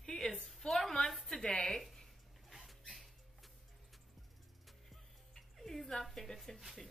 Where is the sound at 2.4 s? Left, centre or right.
Centre.